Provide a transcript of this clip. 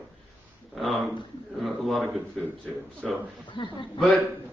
And a lot of good food too. So, but.